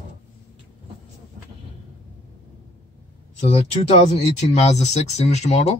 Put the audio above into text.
So the 2018 Mazda 6 signature model.